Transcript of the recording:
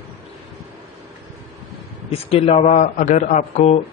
इसके अलावा अगर आपको